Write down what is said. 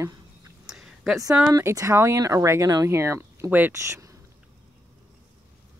Got some Italian oregano here, which